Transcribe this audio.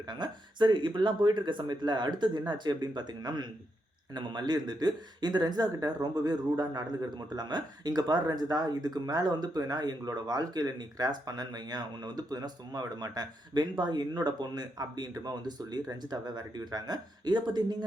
இருக்காங்க. சரி, இப்படிலாம் போயிட்டு இருக்க சமயத்தில் அடுத்தது என்னாச்சு அப்படின்னு பார்த்தீங்கன்னா, நம்ம மல்லி இருந்துட்டு இந்த ரஞ்சிதா கிட்ட ரொம்பவே ரூடாக நடந்துக்கிறது மட்டும் இல்லாமல், இங்கே பாரு ரஞ்சிதா, இதுக்கு மேலே வந்து இப்போ எங்களோட வாழ்க்கையில் நீ கிராஸ் பண்ணன்னு வையேன், உன்னை வந்து இப்போ சும்மா விட மாட்டேன், வெண்பா என்னோட பொண்ணு அப்படின்ற மாதிரி வந்து சொல்லி ரஞ்சிதாவை விரட்டி விடுறாங்க. இதை பற்றி நீங்கள்